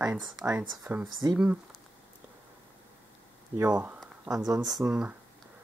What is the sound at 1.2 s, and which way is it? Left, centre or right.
Speech, right.